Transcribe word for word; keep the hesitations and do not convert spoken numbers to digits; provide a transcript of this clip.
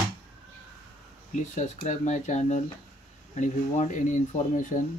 Please subscribe my channel, and if you want any information.